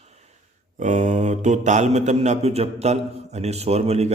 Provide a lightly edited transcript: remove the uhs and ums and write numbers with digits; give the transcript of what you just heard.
તો તાલ મેં તમને આપ્યું ઝપતાલ અને સ્વર મલ્લિકા.